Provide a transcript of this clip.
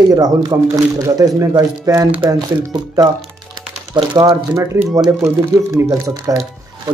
ये राहुल कंपनी का था। इसमें guys pen, pencil, फुट्टा प्रकार ज्योमेट्रीज वाले कोई भी गिफ्ट निकल सकता है। और।